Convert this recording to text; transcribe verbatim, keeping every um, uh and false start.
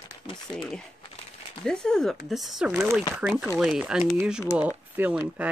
Let's see. This is a, this is a really crinkly, unusual feeling page.